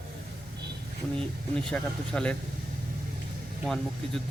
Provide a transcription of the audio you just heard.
উনি 1971 সালের মহান মুক্তিযুদ্ধ।